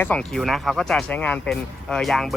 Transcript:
2 คิวนะเขาก็จะใช้งานเป็นยางเบ